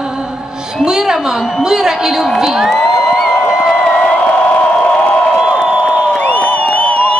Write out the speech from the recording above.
Мира вам, мира и любви!